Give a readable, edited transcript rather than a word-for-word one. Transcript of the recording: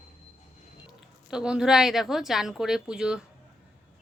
তো বন্ধুরা এই দেখো চান করে পুজো।